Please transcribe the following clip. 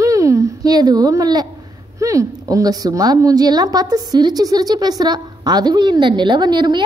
எதுவும் இல்லை. உங்கள் சுமார் மூஞ்சியெல்லாம் பார்த்து சிரிச்சு சிரிச்சு பேசுகிறா. அதுவும் இந்த நிலவ நேர்மையா.